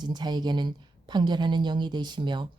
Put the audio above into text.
자에게는 판결하는 영이 되시며.